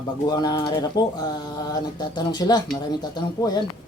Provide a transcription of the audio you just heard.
Baguhang nangangarera po, nagtatanong sila, maraming tatanong po, ayan.